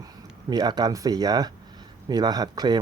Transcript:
มีอาการเสีย มีรหัสเคลม